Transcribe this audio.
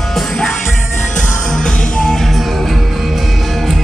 I really don't mean it.